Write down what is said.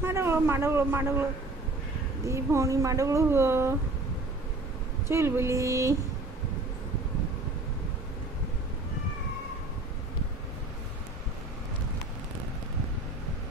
ମାଡ଼ଗୋଳ ମାଡ଼ଗୋଳ ମାଡ଼ଗୋଳ, ଦି ଭଉଣୀ ମାଡ଼ଗୋଳ ହୁଅ। ଚୁଲବୁଲି।